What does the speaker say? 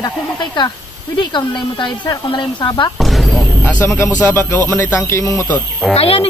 Dako man kay ka. Pwede ikaw na mo drive, sir. Ako na lang mo sabak. Oh, asa man ka mosabak gawa man ay tangke imong motor. Kaya ni.